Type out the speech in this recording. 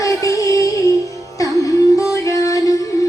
തമ്പുരാനും.